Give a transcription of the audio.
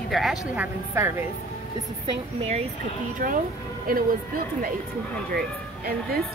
They're actually having service. This is St. Mary's Cathedral, and it was built in the 1800s. And this